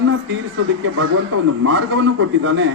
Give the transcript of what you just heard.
ತೀರಿಸೋದಕ್ಕೆ ಭಗವಂತ ಒಂದು ಮಾರ್ಗವನ್ನು ಕೊಟ್ಟಿದ್ದಾನೆ.